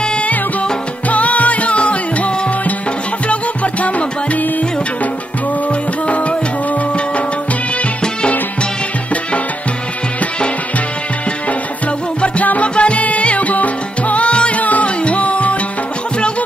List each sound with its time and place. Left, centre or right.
0.0 s music: left
1.0 s music: left
5.7 s music: left
8.0 s music: left
12.6 s music: left